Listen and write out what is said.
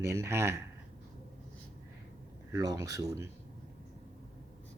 เน้น 5 รอง 0